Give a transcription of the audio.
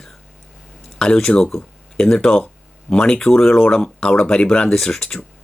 ആലോചിച്ച് നോക്കൂ. എന്നിട്ടോ മണിക്കൂറുകളോളം അവിടെ പരിഭ്രാന്തി സൃഷ്ടിച്ചു.